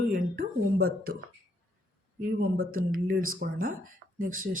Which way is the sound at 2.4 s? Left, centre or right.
Right.